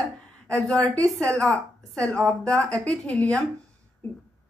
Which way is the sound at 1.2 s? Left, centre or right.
Centre.